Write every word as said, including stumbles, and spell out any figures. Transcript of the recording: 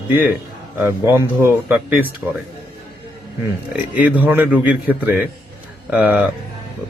দিয়ে আহ, গন্ধটা টেস্ট করে। হুম, এই ধরনের রোগীর ক্ষেত্রে আহ,